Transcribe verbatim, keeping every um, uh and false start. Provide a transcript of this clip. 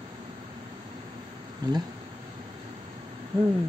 Wala. Hmm.